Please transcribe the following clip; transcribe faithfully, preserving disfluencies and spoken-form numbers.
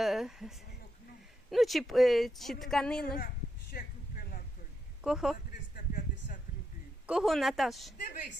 Волокно. Ну, чи, е, чи тканину. Ще купила той. Кого? За триста п'ятдесят рублів. Кого, Наташ? Дивись.